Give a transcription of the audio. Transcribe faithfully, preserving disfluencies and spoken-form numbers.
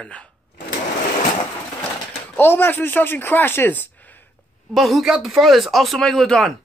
Oh, Maximum Destruction crashes! But who got the farthest? Also Megalodon.